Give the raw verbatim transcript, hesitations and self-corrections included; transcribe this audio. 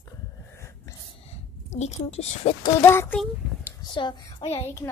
You can just fit through that thing. So, oh yeah, you can.